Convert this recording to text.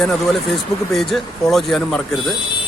അതുപോലെ Facebook page follow ചെയ്യാനും മറക്കരുത്.